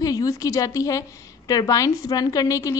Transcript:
फिर यूज़ की जाती है टरबाइंस रन करने के लिए।